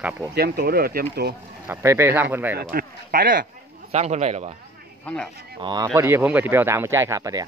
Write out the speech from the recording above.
ครับผม เตรียมตัวเด้อ เตรียมตัว ครับ ไปสั่งเพิ่นไว้แล้วบ่ ไปเด้อ สั่งเพิ่นไว้แล้วบ่ ฟังแล้ว อ๋อ พอดีผมก็สิไปเอาตังค์มาจ่ายค่าปลาแดก